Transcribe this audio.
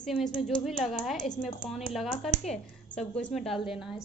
में इसमें जो भी लगा है इसमें पानी लगा करके सबको इसमें डाल देना है।